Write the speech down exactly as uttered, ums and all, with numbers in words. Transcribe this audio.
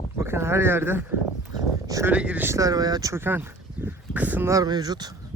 Bakın her yerde şöyle girişler veya çöken kısımlar mevcut.